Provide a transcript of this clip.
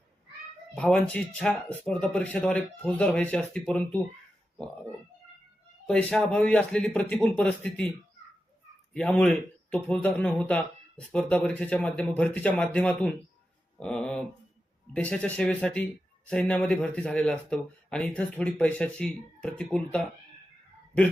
भावांची इच्छा स्पर्धा परीक्षेद्वारे फौजदार व्हायची असती, परंतु पैशाअभावी असलेली प्रतिकूल परिस्थिती यामुळे तो फौजदार न होता स्पर्धा परीक्षेच्या भरतीच्या माध्यमातून देशाच्या सेवेसाठी सैन्यामध्ये भरती झालेला असतो आणि इथंच थोडी पैशाची प्रतिकूलता.